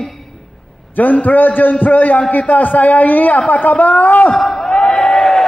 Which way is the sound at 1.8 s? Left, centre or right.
Left.